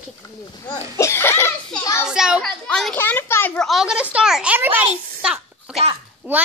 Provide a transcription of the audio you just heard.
So, on the count of 5, we're all going to start. Everybody, stop. Okay. 1.